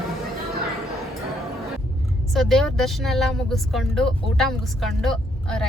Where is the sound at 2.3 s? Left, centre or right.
Centre.